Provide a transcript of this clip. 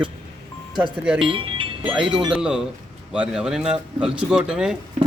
శాస్త్రి గారి 500లో వారిని ఎవరైనా తలుచుకోవటమే.